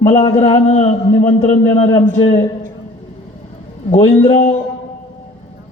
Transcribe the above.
मला आग्रहानं निमंत्रण देणारे आमचे गोविंदराव.